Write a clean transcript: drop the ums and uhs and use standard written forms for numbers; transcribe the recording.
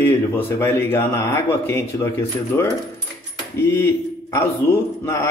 Você vai ligar na água quente do aquecedor e azul na